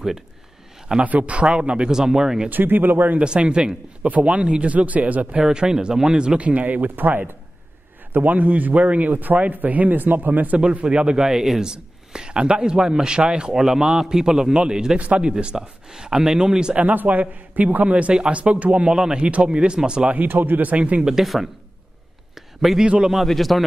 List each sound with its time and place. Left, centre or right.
1.0 s a man's voice: right
2.5 s a man's voice: right
3.2 s a man's voice: right
8.1 s a man's voice: right
10.7 s a man's voice: right
11.2 s a man's voice: centre
15.0 s a man's voice: right
16.8 s a man's voice: right; by 20.1 s centre
20.1 s a man's voice: right
21.1 s speech: centre
22.3 s a sound: centre
22.8 s a man's voice: right
23.2 s speech: centre